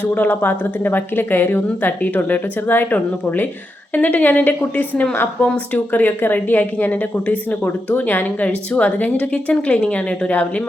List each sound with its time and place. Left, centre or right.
0.0 s speech: left